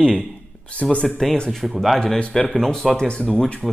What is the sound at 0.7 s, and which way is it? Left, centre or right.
Speech, left.